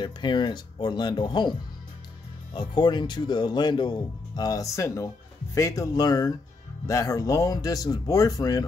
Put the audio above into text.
Their parents' Orlando home. According to the Orlando Sentinel, Faitha learned that her long-distance boyfriend